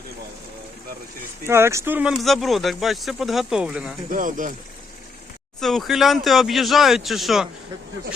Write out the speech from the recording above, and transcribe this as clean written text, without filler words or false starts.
А, як штурман в забродах, бач, все підготовлено. Да. Це ухилянти об'їжджають чи що?